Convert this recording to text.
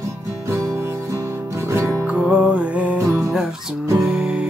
Where you going after me?